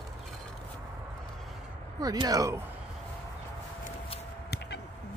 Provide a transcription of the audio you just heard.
Rightio.